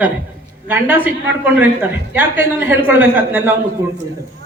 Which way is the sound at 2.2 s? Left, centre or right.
Centre.